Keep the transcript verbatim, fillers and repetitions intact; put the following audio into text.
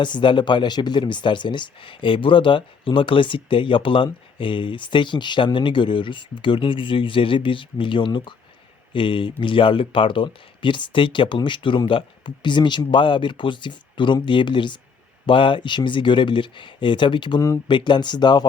Sizlerle paylaşabilirim isterseniz. E, burada Luna Classic'te yapılan e, staking işlemlerini görüyoruz. Gördüğünüz gibi yüz elli bir milyonluk e, milyarlık pardon bir stake yapılmış durumda. Bu bizim için bayağı bir pozitif durum diyebiliriz. Bayağı işimizi görebilir. E, tabii ki bunun beklentisi daha fazla.